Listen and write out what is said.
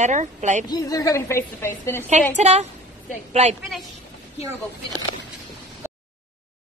Better, Bleib. They're going face to face. Finish. Okay, ta-da. Stay. Bleib. Finish. Hero, go finish.